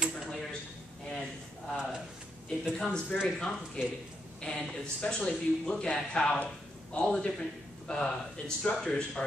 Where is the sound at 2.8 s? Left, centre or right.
Centre.